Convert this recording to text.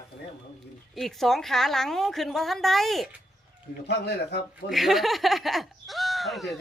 อีกสองขาหลังขึ้นบ่ทันได้ ขึ้นกับพังเลยแหละครับบ่เหลือ พังเสร็จ